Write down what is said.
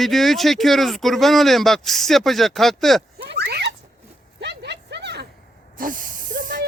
Videoyu çekiyoruz, kurban olayım. Bak fıs yapacak, kalktı. Lan kaçsana.